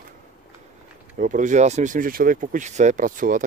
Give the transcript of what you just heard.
Jo, protože já si myslím, že člověk pokud chce pracovat,